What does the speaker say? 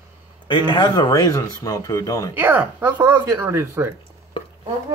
It has a raisin smell to it, don't it? Yeah, that's what I was getting ready to say.